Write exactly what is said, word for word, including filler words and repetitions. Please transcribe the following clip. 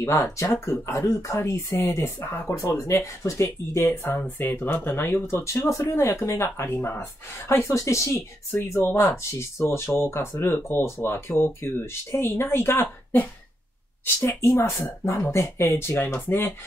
は弱アルカリ性です。ああ、これそうですね。そして胃で酸性となった内容物を中和するような役目があります。はい、そして C、膵臓は脂質を消化する酵素は供給していないが、ね、しています。なので、えー、違いますね。